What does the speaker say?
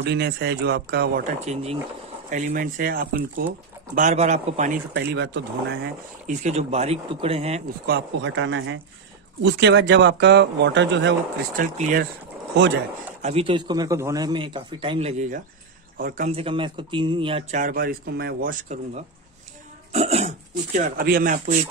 Cloudiness है, जो आपका water changing elements है, आप इनको बार बार आपको पानी से पहली बात तो धोना है। इसके जो बारीक टुकड़े हैं उसको आपको हटाना है। उसके बाद जब आपका वाटर जो है वो क्रिस्टल क्लियर हो जाए, अभी तो इसको मेरे को धोने में काफ़ी टाइम लगेगा और कम से कम मैं इसको 3 या 4 बार इसको मैं वॉश करूँगा। उसके बाद अभी मैं आपको एक